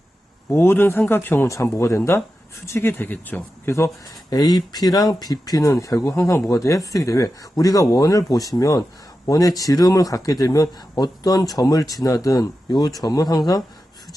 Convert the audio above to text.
모든 삼각형은 참 뭐가 된다? 수직이 되겠죠. 그래서 AP랑 BP는 결국 항상 뭐가 돼? 수직이 돼. 왜? 우리가 원을 보시면 원의 지름을 갖게 되면 어떤 점을 지나든 요 점은 항상